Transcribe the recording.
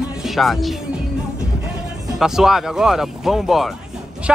Chat. Tá suave agora? Vamos embora.